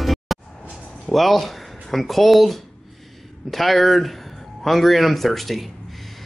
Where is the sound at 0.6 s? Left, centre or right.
Left.